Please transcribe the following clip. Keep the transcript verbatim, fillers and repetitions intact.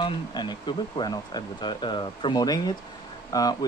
Anycubic, we're not adverti- uh, promoting it. Uh, we